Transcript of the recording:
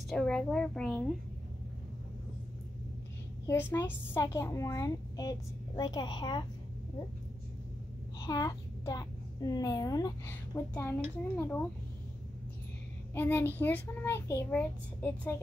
Just a regular ring. Here's my second one. It's like a half moon with diamonds in the middle. And then here's one of my favorites. It's like